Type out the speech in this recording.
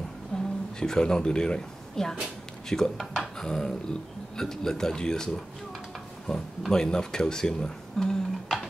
Oh. She fell down today, right? Yeah. She got lethargy also. Not enough calcium.